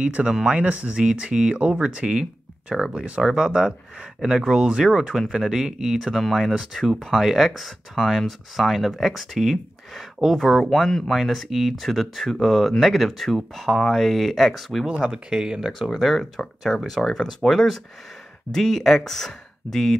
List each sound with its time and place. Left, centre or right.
0.0 s speech: right
0.3 s speech: centre
0.6 s speech: right; by 14.9 s centre
14.9 s speech: centre
15.6 s speech: centre